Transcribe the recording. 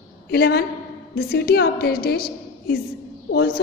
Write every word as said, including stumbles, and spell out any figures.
Eleven, the city of dash dash is also.